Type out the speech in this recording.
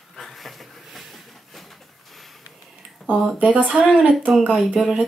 내가 사랑을 했던가 이별을